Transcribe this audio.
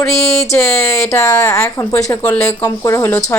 করি যে এটা এখন পরিষ্কার করলে কম করে হলেও 6